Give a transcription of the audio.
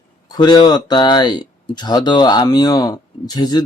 খুরেও তাই, ঝদো আমিও ঝেজু।